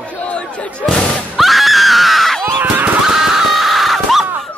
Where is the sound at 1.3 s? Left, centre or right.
Centre.